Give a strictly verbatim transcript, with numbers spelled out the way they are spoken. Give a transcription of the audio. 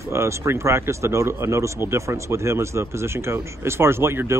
Uh, spring practice, the not- a noticeable difference with him as the position coach, as far as what you're doing?